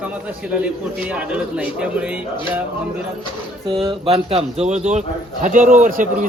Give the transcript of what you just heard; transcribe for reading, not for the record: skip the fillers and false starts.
कामाचा शिलालेख कुठे आढळत नाही, त्यामुळे या मंदिराचं बांधकाम जवळजवळ हजारो वर्षापूर्वी.